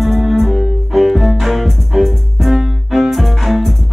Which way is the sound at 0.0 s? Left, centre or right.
Centre.